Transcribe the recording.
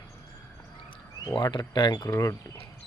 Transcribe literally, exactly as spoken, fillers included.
Water tank road.